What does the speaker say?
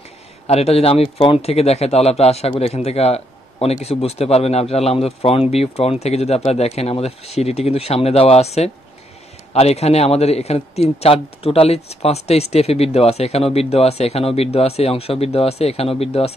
আর এটা যদি আমি ফ্রন্ট থেকে দেখাই তাহলে আপনারা আশা করি এখান থেকে অনেক কিছু বুঝতে পারবেন। আপনারা আমাদের front view, front থেকে যদি আপনারা দেখেন আমাদের সিঁড়িটি কিন্তু সামনে দেওয়া আছে। আর এখানে আমাদের এখানে 3 4 টোটালি 5টা স্টেপে বিট দেওয়া আছে। এখানেও বিট দেওয়া আছে, এখানেও বিট দেওয়া আছে, এই অংশ বিট দেওয়া আছে, এখানেও বিট দেওয়া আছে।